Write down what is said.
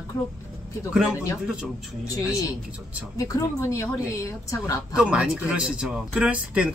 클로피도그렐은요? 그런 분들도 좀 주의를 하시는 게 좋죠. 근데 그런 분이 허리 협착으로 아파. 또 많이 그러시죠. 그랬을 때는.